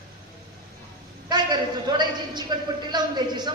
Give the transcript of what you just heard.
काय करायचं? जोडायची, चिकटपट्टी लावून द्यायची.